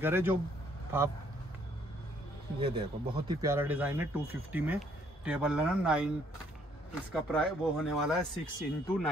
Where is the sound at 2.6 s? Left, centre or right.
Centre.